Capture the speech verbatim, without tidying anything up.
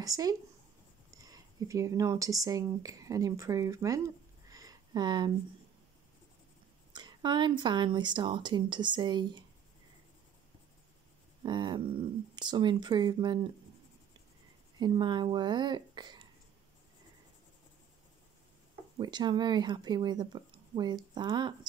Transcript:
If you're noticing an improvement. Um, I'm finally starting to see um, some improvement in my work, which I'm very happy with, with that.